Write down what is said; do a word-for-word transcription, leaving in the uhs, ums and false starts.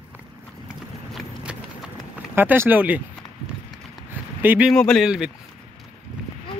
Ate, slowly. Baby, move a little bit.